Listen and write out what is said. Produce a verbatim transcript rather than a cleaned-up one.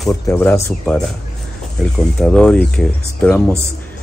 Fuerte abrazo para el contador y que esperamos.